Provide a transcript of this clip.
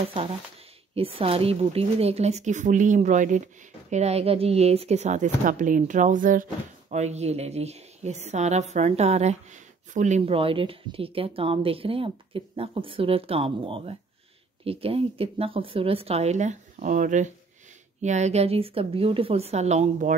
सारा ये सारी बूटी भी देख लें इसकी फुली एम्ब्रॉयडर्ड। फिर आएगा जी ये इसके साथ इसका प्लेन ट्राउज़र, और ये ले जी ये सारा फ्रंट आ रहा है फुल एम्ब्रॉयडर्ड, ठीक है। काम देख रहे हैं आप कितना खूबसूरत काम हुआ हुआ है, ठीक है, कितना खूबसूरत स्टाइल है। और ये आएगा जी इसका ब्यूटीफुल सा लॉन्ग बॉर्डर।